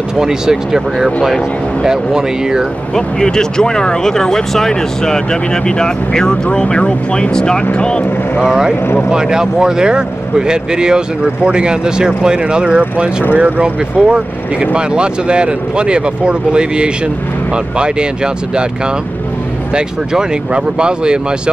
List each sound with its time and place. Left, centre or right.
0.2 s speech: centre
2.9 s speech: centre
8.4 s speech: centre
19.7 s speech: centre